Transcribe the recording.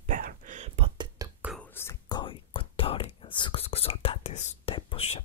ベルポテト食うせこい小鳥すくすく育てステップシャ。